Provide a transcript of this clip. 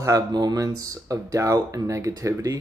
Have moments of doubt and negativity.